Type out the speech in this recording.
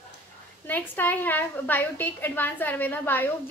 Next I have Biotique Advanced Ayurveda Bio.